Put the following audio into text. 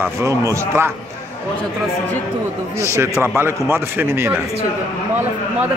Vamos mostrar. Hoje eu trouxe de tudo, viu? Você trabalha com moda feminina? Todo estilo. Moda.